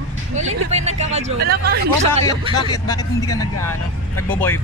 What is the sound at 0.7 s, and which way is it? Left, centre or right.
A man's voice, centre.